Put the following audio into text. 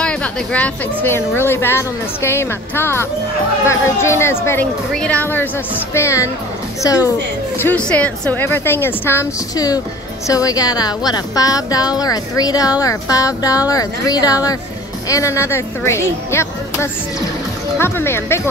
Sorry about the graphics being really bad on this game up top, but Regina's betting $3 a spin, so 2 cents, so everything is times 2. So we got a, what, a $5, a $3, a $5, a $3, and another 3. Yep, let's pop them in, big one.